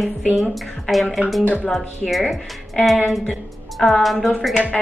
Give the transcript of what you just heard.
I think I am ending the vlog here, and don't forget,